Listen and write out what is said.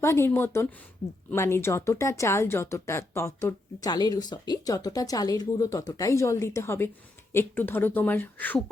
পানির মতন, মানে যতটা চাল যতটা তত চালের, সরি, যতটা চালের গুঁড়ো ততটাই জল দিতে হবে। একটু ধরো তোমার শুকনো।